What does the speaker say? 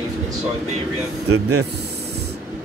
In Siberia. Denis.